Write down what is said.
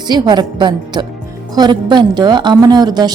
ಹೊರಗೆ ಬಂತು. ಹೊರಗೆ ಬಂದು ಅಮ್ಮನವ್ರ.